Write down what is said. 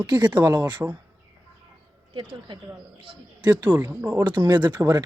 কি খেতে ভালোবাসো? তেঁতুল খাইতে ভালোবাসি। তেঁতুল, ওটা তো মেয়েদের ফেভারিট।